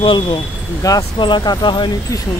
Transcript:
বলবো, গাছপালা কাটা হয়নি, কি সুন্দর।